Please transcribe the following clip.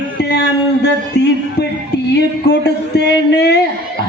அந்த தீப்பெட்டியை கொடுத்தேனே.